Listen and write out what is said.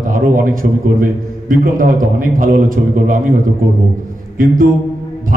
আরও অনেক ছবি করবে, বিক্রম দা হয়তো অনেক ভালো ভালো ছবি করবে, আমি হয়তো করব, কিন্তু।